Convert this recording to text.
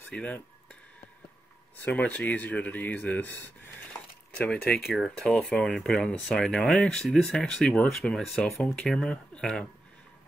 See that? So much easier to use this. So take your telephone and put it on the side. Now, this actually works with my cell phone camera.